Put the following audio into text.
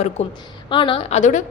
இருக்கும். ஆனால் அதோட